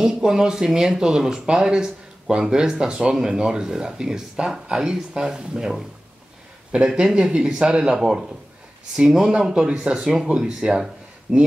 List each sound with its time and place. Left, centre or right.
0.0 s speech: centre
6.9 s speech: centre
9.5 s speech: centre